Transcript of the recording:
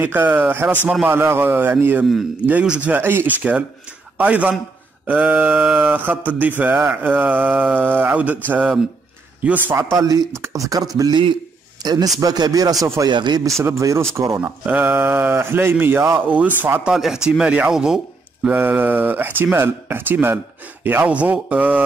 حراسة مرمى لا يوجد فيها أي إشكال. أيضا خط الدفاع، عودة يوسف عطال اللي ذكرت باللي نسبة كبيرة سوف يغيب بسبب فيروس كورونا. حلايمية ويوسف عطال احتمال يعوضوا، احتمال يعوضوا.